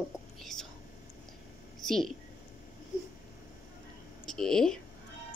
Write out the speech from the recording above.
Con eso. Sí. ¿Qué?